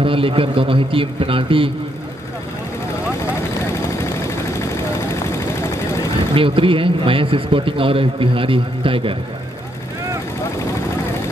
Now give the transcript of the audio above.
लेकर दोनों ही team penalty में उतरी है, महेश स्पोर्टिंग और बिहारी टाइगर।